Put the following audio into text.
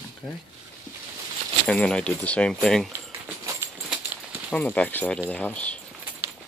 Okay. And then I did the same thing on the back side of the house.